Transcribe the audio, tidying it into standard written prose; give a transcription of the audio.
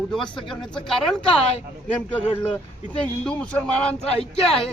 उद्ध्वस्त करण्याचं कारण काय नेमकं घडलं? इथे हिंदू मुसलमानांचं ऐक्य आहे.